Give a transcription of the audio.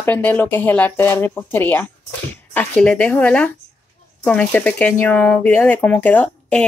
Aprender lo que es el arte de la repostería. Aquí les dejo, ¿verdad?, con este pequeño video de cómo quedó.